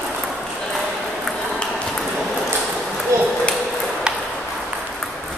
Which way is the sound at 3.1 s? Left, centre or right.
Right.